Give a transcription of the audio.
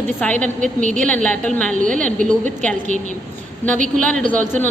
The side and with medial and lateral malleolus and below with calcaneum. Navicular, it is also known